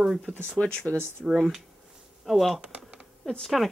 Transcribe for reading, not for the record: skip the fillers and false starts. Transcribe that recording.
Where we put the switch for this room. Oh well, it's kind of